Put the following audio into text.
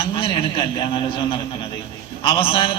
അങ്ങനെയാണ് കല്യാണാലോചന നടക്കുന്നത്. അവസാനത്തെ.